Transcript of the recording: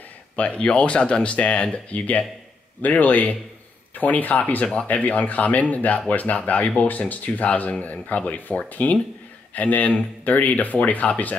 But you also have to understand you get literally 20 copies of every uncommon that was not valuable since 2000 and probably 14, and then 30 to 40 copies of